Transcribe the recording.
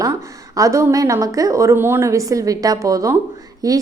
அதுவுமே நமக்கு ஒரு 3 விசில் விட்டால் போதும்.